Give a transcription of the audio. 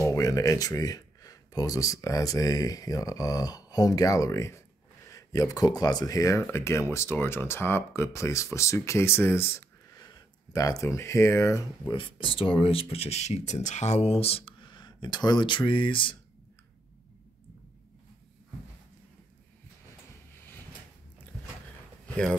Hallway in the entry poses as a home gallery. You have a coat closet here, again with storage on top, good place for suitcases. Bathroom here with storage, put your sheets and towels and toiletries. You have